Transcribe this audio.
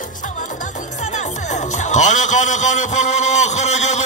Qani, qani, qani polvon, oxiriga.